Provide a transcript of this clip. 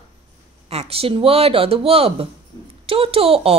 action word or the verb. Toto.